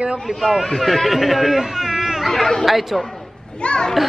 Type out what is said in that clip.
Quedó flipado. Ha hecho.